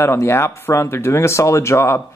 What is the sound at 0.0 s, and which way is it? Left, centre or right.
Speech, left.